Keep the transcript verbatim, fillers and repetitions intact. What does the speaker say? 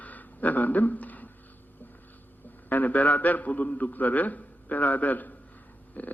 Efendim, yani beraber bulundukları, beraber.